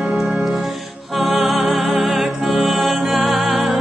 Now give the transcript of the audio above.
Hark the